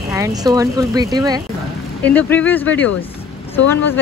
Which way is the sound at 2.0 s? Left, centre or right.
Centre.